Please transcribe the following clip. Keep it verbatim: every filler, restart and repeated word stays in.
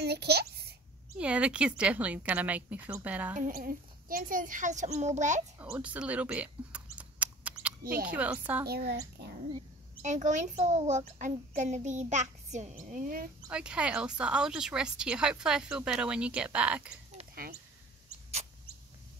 And the kiss? Yeah, the kiss definitely is going to make me feel better. And, and do you want to have some more bread? Oh, just a little bit. Yeah. Thank you, Elsa. You're welcome. I'm going for a walk. I'm going to be back soon. Okay, Elsa, I'll just rest here. Hopefully I feel better when you get back. Okay.